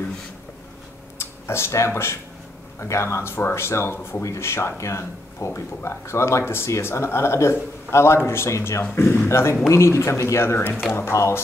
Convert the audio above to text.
Establish guidelines for ourselves before we just shotgun pull people back. So I'd like to see us, I like what you're saying, Jim, and I think we need to come together and form a policy.